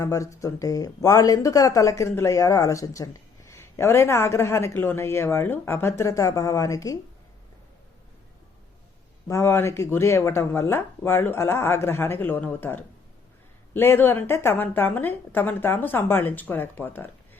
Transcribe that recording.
కనబరుస్తుంటే వాళ్ళు ఎందుకు అలా తలక్రిందులయ్యారో ఆలోచించండి. ఎవరైనా ఆగ్రహానికి లోనయ్యే వాళ్ళు అభద్రతా భావానికి గురి అవ్వటం వల్ల వాళ్ళు అలా ఆగ్రహానికి లోనవుతారు. లేదు అనంటే తమను తాము సంభాళించుకోలేకపోతారు.